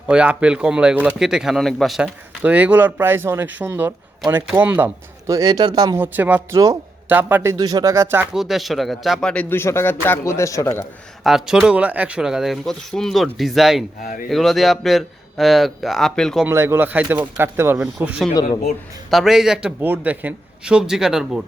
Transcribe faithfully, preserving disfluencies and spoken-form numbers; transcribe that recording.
ওই আপেল কমলা এগুলো কেটে খান অনেক বাসায়। তো এগুলোর প্রাইস অনেক সুন্দর, অনেক কম দাম। তো এটার দাম হচ্ছে মাত্র চাপাটি দুশো টাকা, চাকু দেড়শো টাকা, চাপাটি দুশো টাকা, চাকু দেড়শো টাকা, আর ছোটোগুলো একশো টাকা। দেখেন কত সুন্দর ডিজাইন, এগুলো দিয়ে আপনার আপেল কমলা এগুলো খাইতে কাটতে পারবেন খুব সুন্দরভাবে। তারপরে এই যে একটা বোর্ড দেখেন, সবজি কাটার বোর্ড।